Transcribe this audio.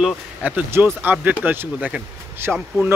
এত জোস আপডেট কালেকশনগুলো দেখেন, সম্পূর্ণ।